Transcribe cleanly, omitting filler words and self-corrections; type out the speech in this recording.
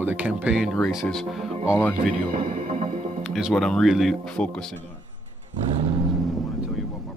The campaign races all on video is what I'm really focusing on. I want to tell you about my